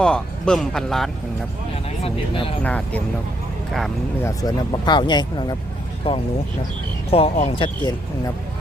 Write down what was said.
เบิ่มพันล้านนะครับ สูงนะครับหน้าเต็มนะครับกล้ามเนื้อสวยนะบักพร้าวใหญ่นะครับท้องหนูนะครับคออ่องชัดเจนนะครับ